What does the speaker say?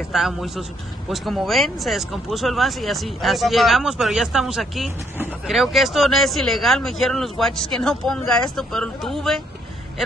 Estaba muy sucio. Pues como ven, se descompuso el bus y así llegamos, pero ya estamos aquí. Creo que esto no es ilegal, me dijeron los guaches que no ponga esto, pero lo tuve.